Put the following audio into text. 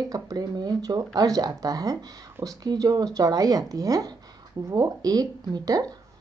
कपड़े में जो अर्ज आता है उसकी जो चौड़ाई आती है वो 1 मीटर।